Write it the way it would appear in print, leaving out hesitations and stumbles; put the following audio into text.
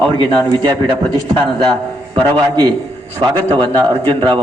ಅವರಿಗೆ ನಾನು ವಿದ್ಯಾಪೀಠ ಪ್ರತಿಷ್ಠಾನದ ಪರವಾಗಿ ಸ್ವಾಗತವನ್ನು ಅರ್ಜುನ್ ರಾವ್.